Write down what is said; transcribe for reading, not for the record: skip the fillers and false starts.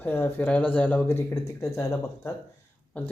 फिरायला जायला वगैरे इकडे तिकडे जायला बघतात. पण.